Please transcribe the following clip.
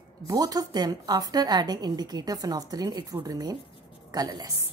Both of them, after adding indicator phenolphthalein, it would remain colorless.